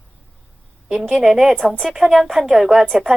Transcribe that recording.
임기 내내 정치 편향 판결과 재판